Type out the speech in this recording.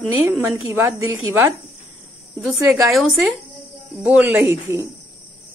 अपने मन की बात, दिल की बात दूसरे गायों से बोल रही थी।